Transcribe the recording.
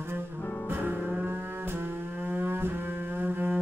(no speech)